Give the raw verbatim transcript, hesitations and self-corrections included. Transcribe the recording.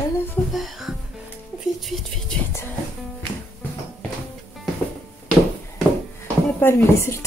Le feu vert. Vite, vite, vite, vite. Ne pas lui laisser le temps.